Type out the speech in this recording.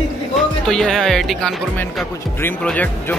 तो यह है IIT Kanpur में इनका कुछ ड्रीम प्रोजेक्ट जो।